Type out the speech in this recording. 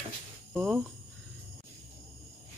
Oh.